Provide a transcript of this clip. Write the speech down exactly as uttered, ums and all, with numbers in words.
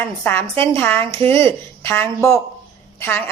สามเส้นทางคือ ทางบก ทาง